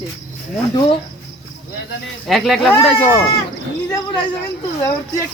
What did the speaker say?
মন্টু 1 লাখ লাখ উঠাইছো। নিজে উঠাইছো কিন্তু। তুই।